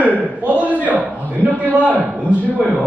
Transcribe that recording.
뻗어주세요. 아, 능력 개발 너무 최고예요.